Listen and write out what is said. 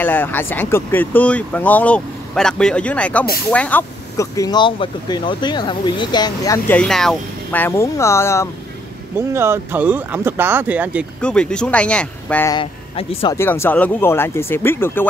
Là hải sản cực kỳ tươi và ngon luôn. Và đặc biệt ở dưới này có một cái quán ốc cực kỳ ngon và cực kỳ nổi tiếng ở thành phố biển Nha Trang. Thì anh chị nào mà muốn thử ẩm thực đó thì anh chị cứ việc đi xuống đây nha. Và anh chị search, chỉ cần search lên Google là anh chị sẽ biết được cái quán.